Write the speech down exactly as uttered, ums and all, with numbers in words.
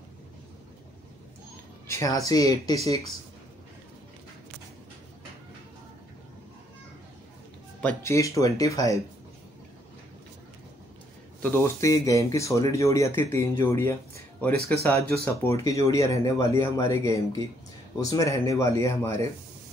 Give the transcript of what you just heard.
छियासी eighty six, पच्चीस twenty five. तो दोस्तों ये गेम की सॉलिड जोड़ियाँ थी, तीन जोड़ियाँ, और इसके साथ जो सपोर्ट की जोड़ियाँ रहने वाली है हमारे गेम की, उसमें रहने वाली है हमारे।